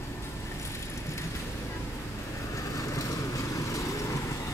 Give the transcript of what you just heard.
(no speech)